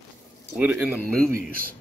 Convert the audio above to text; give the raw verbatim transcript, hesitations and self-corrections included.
Wood in the movies.